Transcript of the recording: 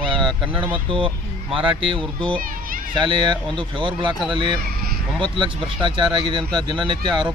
ಕನ್ನಡ ಮತ್ತು ಮರಾಠಿ ಉರ್ದು ಶಾಲೆಯ ಒಂದು ಫೇವರ್ ಬ್ಲಾಕದಲ್ಲಿ 9 ಲಕ್ಷ ಭ್ರಷ್ಟಾಚಾರ ಆಗಿದೆ ಅಂತ ದಿನನಿತ್ಯ ಆರೋಪ.